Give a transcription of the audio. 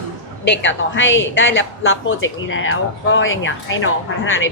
เด็กอะต่อให้ได้รับโปรเจกต์นี้แล้ว ก็ยังอยากให้น้องพัฒนาใน